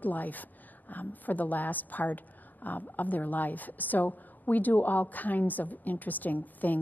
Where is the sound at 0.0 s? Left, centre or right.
Left.